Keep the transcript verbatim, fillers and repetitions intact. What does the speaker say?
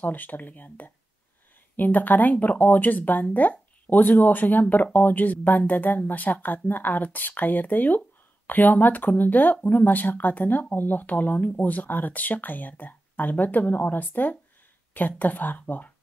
Solishtirilganda. Endi qarang, bir ojiz banda o'ziga o'xshagan bir ojiz bandadan mashaqqatni aritish qayerda-yu, qiyomat kunida uni mashaqqatini Alloh taoloning o'zi aritishi qayerda? Albatta buni orasida katta farq bor.